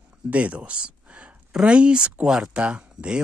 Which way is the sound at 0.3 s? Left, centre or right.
Right.